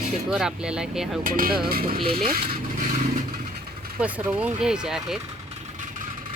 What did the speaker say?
शीटवर आपल्याला हे हळकुंड कुटलेले पसरवून घ्यायचे आहेत.